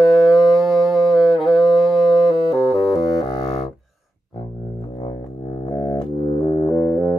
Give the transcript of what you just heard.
(no speech)